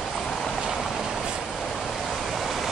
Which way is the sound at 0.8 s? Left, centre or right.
Centre.